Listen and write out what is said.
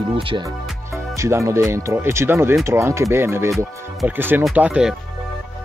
Luce ci danno dentro, e ci danno dentro anche bene, vedo, perché se notate.